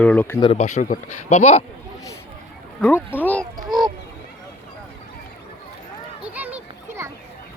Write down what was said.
লক্ষিন্দরের বাসর ঘর। বাবা, রূপ রূপ রূপ। এটা নিচ্ছিলাম।